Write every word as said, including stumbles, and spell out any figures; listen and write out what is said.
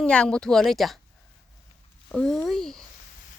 ยางบ่ทั่วเลยจ้ะ เอ้ย